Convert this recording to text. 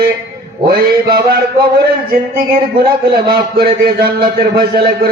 ওই বাবার কবরের জিন্দেগীর গুনাহগুলো মাফ করে দিয়ে জান্নাতের ফয়সালা করে।